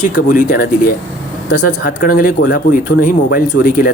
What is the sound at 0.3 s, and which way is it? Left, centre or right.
Speech, left.